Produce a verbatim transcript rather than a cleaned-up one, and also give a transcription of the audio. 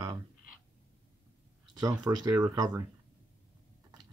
Um, so first day of recovery.